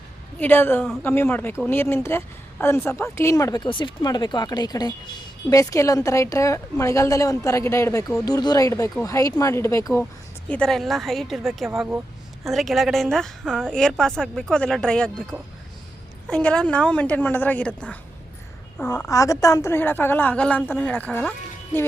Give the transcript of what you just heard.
ಇಡೋದು ಕಮ್ಮಿ ಮಾಡಬೇಕು. ನೀರು ನಿಂತರೆ ಅದನ್ನು ಸ್ವಲ್ಪ ಕ್ಲೀನ್ ಮಾಡಬೇಕು, ಶಿಫ್ಟ್ ಮಾಡಬೇಕು ಆ ಕಡೆ ಈ ಕಡೆ. ಬೇಸಿಗೆಯಲ್ಲಿ ಒಂಥರ ಇಟ್ಟರೆ ಮಳೆಗಾಲದಲ್ಲೇ ಒಂಥರ ಗಿಡ ಇಡಬೇಕು, ದೂರ ದೂರ ಇಡಬೇಕು, ಹೈಟ್ ಮಾಡಿ ಇಡಬೇಕು. ಈ ಥರ ಎಲ್ಲ ಹೈಟ್ ಇರಬೇಕು ಯಾವಾಗೂ. ಅಂದರೆ ಕೆಳಗಡೆಯಿಂದ ಏರ್ ಪಾಸ್ ಆಗಬೇಕು, ಅದೆಲ್ಲ ಡ್ರೈ ಆಗಬೇಕು. ಹಾಗೆಲ್ಲ ನಾವು ಮೇಂಟೈನ್ ಮಾಡೋದ್ರಾಗ ಇರುತ್ತೆ. ಆಗುತ್ತಾ ಅಂತಲೂ ಹೇಳೋಕ್ಕಾಗಲ್ಲ, ಆಗಲ್ಲ ಅಂತಲೂ ಹೇಳೋಕ್ಕಾಗಲ್ಲ. ನೀವು.